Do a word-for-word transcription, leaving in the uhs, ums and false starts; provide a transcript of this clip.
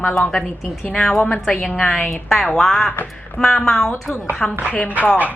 มาลองกันจริงๆที่หน้าว่ามันจะยังไง แต่ว่ามาเมาส์ถึงคำเคลมก่อน